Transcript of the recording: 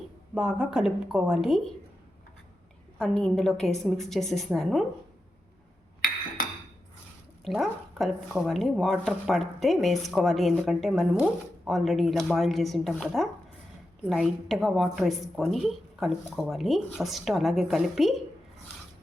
బాగా కలుపుకోవాలి. అన్నీ ఇందులోకి వేసి మిక్స్ చేసేసినాను. ఇలా కలుపుకోవాలి. వాటర్ పడితే వేసుకోవాలి, ఎందుకంటే మనము ఆల్రెడీ ఇలా బాయిల్ చేసి ఉంటాం కదా. లైట్గా వాటర్ వేసుకొని కలుపుకోవాలి. ఫస్ట్ అలాగే కలిపి.